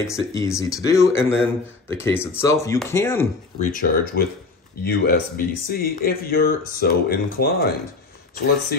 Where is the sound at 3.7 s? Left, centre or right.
Left.